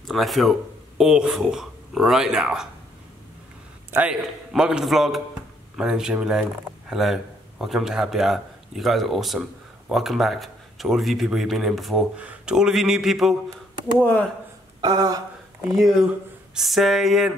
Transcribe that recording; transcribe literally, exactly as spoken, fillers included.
And I feel awful right now. Hey, welcome to the vlog. My name's Jamie Laing. Hello. Welcome to Happy Hour. You guys are awesome. Welcome back to all of you people who've been here before. To all of you new people, what are you saying?